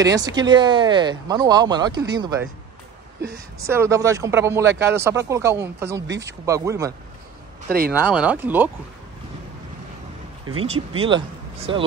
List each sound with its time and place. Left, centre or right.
0.0 s speech: centre
3.6 s speech: centre
7.6 s speech: right
7.9 s speech: centre
10.6 s speech: right